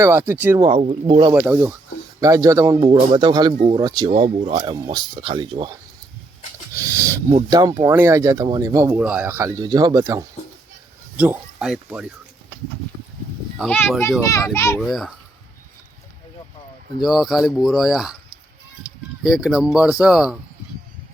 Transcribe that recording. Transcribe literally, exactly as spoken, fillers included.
વાતું ચીરમાં આવું બોળા બતાવજો ગાય. જો તમને બોળા બતાવ, ખાલી બોરો ચેવા બોરો આવ્યો મસ્ત. ખાલી જુઓ, મોઢામાં પાણી આવી જાય તમને એવા બોળા આવ્યા. ખાલી જોજો હો, બતાવું. જો, આ એક પડ્યું. આ ઉપર જો ખાલી બોરો યા, જો ખાલી બોરો યા, એક નંબર છે.